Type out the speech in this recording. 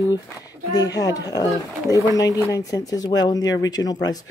They were 99 cents as well in the original price.